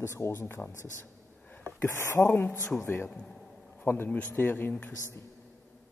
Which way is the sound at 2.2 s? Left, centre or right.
Left.